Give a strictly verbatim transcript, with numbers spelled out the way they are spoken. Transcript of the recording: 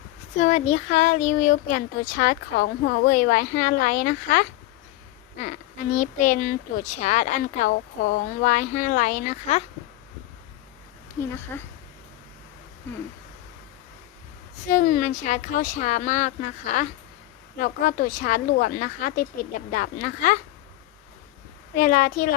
สวัสดีค่ะ รีวิวเปลี่ยนตัวชาร์จของ Huawei วาย ห้า Lite นะคะ อ่ะ อันนี้เป็นตัวชาร์จอันเก่าของ วาย ห้า Lite นะคะ นี่นะคะ อืม ซึ่งมันชาร์จเข้าช้ามากนะคะ แล้วก็ตัวชาร์จหลวมนะคะ ติดติดดับดับๆนะคะ เวลาที่เรา